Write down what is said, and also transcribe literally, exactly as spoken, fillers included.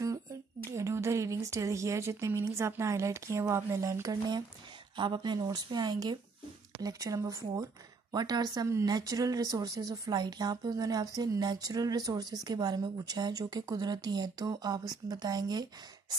Do the readings till here. जितने meanings आपने highlight किए हैं वो आपने लर्न करने हैं। आप अपने नोट्स में आएंगे। Lecture number four, what are some natural resources of light. यहाँ पे उन्होंने आपसे नेचुरल रिसोर्सेज के बारे में पूछा है जो कि कुदरती हैं, तो आप उसमें बताएंगे।